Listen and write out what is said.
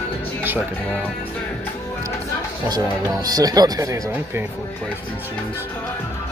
Checking it out. Once they're on sale, that is. I ain't paying full price for these shoes.